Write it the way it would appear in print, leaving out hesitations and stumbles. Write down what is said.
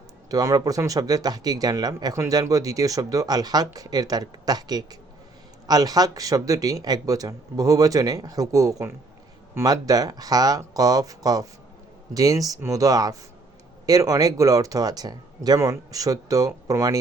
তো আমরা প্রথম শব্দের তাহকিক জানলাম, এখন জানবো দ্বিতীয় শব্দ আল হাক এর তাহকিক। আল হাক শব্দটি এক বচন, বহুবচনে হুকুকুন, মাদ্দা হা কফ কফ, জিন্স মুদাআফ। এর অনেকগুলো অর্থ আছে, যেমন সত্য, প্রমাণিত।